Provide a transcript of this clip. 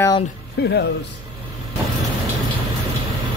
Who knows?